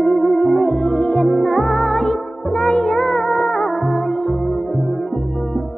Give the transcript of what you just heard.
មានហើយប្តីអើយ។